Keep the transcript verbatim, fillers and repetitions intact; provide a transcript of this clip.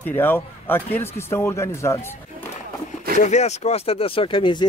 Material, aqueles que estão organizados. Deixa eu ver as costas da sua camiseta.